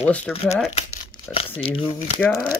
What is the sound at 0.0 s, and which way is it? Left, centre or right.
Speech, centre.